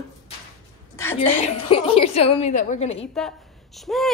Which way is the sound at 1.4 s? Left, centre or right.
Centre.